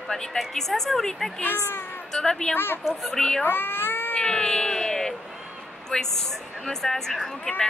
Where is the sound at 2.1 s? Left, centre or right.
Centre.